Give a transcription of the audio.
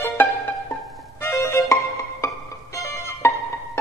(no speech)